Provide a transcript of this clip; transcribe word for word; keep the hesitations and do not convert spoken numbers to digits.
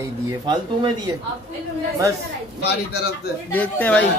नहीं दिए, फालतू में दिए बस। हमारी तरफ से देखते हैं भाई।